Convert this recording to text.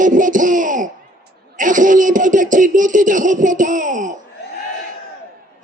প্রথা, এখন আমরা দেখছি নদীদাহ প্রথা।